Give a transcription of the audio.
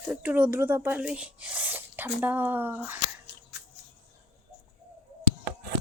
তো একটু রৌদ্রতা পাইলেই ঠান্ডা।